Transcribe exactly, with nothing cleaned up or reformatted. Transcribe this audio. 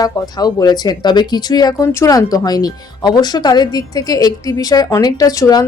কথাও বলেছেন। তবে কিছুই এখন চূড়ান্ত হয়নি। অবশ্য তাদের দিক থেকে একটি বিষয় অনেকটা চূড়ান্ত।